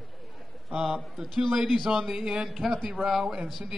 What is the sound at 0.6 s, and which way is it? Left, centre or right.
A man's voice, centre.